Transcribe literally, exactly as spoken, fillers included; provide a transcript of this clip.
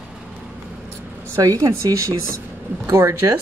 So you can see she's gorgeous.